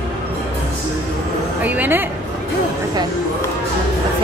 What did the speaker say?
Are you in it? Okay.